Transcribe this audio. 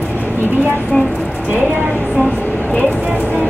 日比谷線、JR 線、京成線。